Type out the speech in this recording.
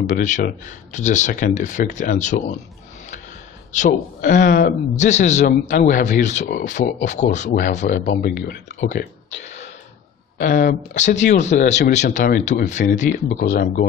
Temperature to the second effect, and so on. So this is, and we have here, for of course, we have a pumping unit. Okay. Set your simulation time into infinity because I'm going.